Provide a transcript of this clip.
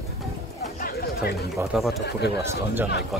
多分バタバタこれは使うんじゃないか。